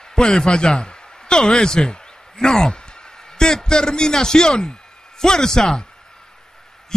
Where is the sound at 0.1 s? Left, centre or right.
Centre.